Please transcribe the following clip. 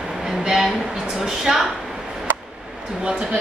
And then Etosha to Waterberg.